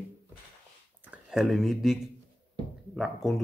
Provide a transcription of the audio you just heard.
Helenidik la.